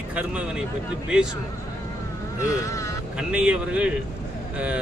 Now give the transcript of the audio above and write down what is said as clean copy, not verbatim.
கர்மவினை பற்றி பேசுவோம். அது கண்ணகி அவர்கள்.